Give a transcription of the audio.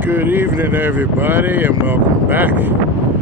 Good evening, everybody, and welcome back.